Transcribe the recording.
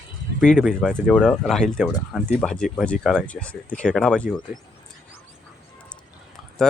पीठ भिजवायचं जेवढं राहील तेवढं, आणि ती भजी करायची असते, ती खेकडा भजी होते. तर.